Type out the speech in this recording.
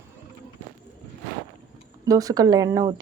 தோசைக்கல்லில் எண்ணெய் ஊற்றி.